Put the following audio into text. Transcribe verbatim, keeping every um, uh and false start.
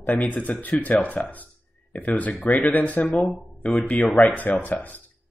that means it's a two-tail test. If it was a greater than symbol, it would be a right tail test.